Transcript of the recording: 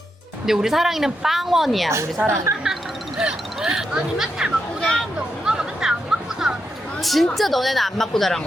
근데 우리 사랑이는 빵원이야, 우리 사랑이는. 아니, 맨날 맞고 자랐는데 엄마가 맨날 안 맞고 자랐어. 진짜 너네는 안 맞고 자란.